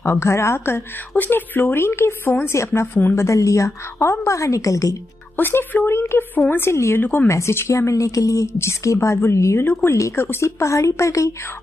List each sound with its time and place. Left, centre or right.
0.0 s a woman's voice: left
5.3 s a woman's voice: left
7.2 s a woman's voice: left